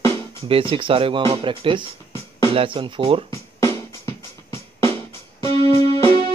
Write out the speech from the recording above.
Basic Saregama practice, lesson 4.